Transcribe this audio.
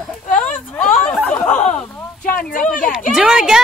That was awesome! John, you're up again. Do it again.